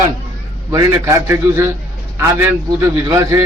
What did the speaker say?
બનીને ખાક થઈ ગયું છે. આ બેન પોતે વિધવા છે.